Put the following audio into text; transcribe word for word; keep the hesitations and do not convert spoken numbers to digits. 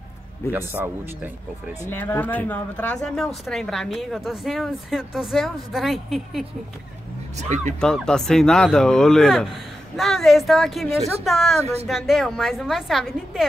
Que a saúde tem para oferecer. E lembra meu irmão, vou trazer meus trem pra mim, que eu tô sem os, eu tô sem os trem. Tá, tá sem nada, ô Leila? Não, eles estão aqui me ajudando, entendeu? Mas não vai ser a vida inteira.